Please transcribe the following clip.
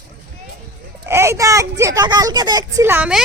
এই দেখ, যেটা কালকে দেখছিলাম।